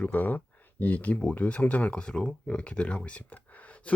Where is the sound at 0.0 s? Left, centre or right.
Left.